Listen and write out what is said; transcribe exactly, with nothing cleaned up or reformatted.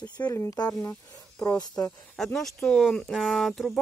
Все элементарно просто. Одно, что а, труба.